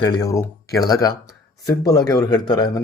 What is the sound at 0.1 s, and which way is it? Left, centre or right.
Speech, centre.